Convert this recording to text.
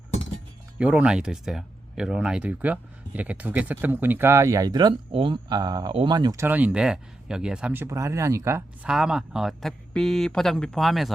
요런 아이도 있어요. 요런 아이도 있고요. 이렇게 두 개 세트 묶으니까 이 아이들은 56,000원인데 여기에 30% 할인하니까 4만, 택배 포장비 포함해서.